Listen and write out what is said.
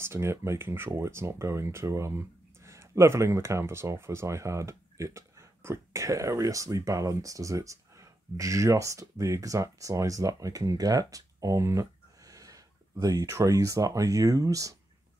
It, making sure it's not going to leveling the canvas off, as I had it precariously balanced, as it's just the exact size that I can get on the trays that I use.